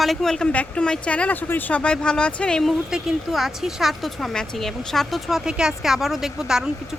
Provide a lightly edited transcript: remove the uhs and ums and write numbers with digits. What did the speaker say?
আলাইকুম, welcome back to my channel. আশা করি সবাই ভালো আছেন। এই মুহূর্তে কিন্তু আছি সার্থ ছোঁয়া ম্যাচিং এবং সার্থ ছোঁয়া থেকে আজকে আবারও দেখব দারুণ কিছু।